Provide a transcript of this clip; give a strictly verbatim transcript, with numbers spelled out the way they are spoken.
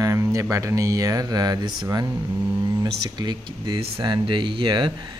Um, a button here, uh, this one, must click this, and here.